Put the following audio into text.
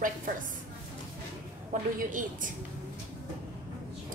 Breakfast? What do you eat?